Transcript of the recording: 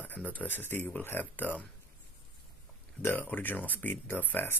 M.2 SSD, you will have the original speed, the fast.